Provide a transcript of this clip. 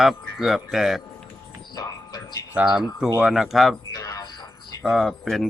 ครับเกือบแตก 3 ตัวนะครับ ก็เป็น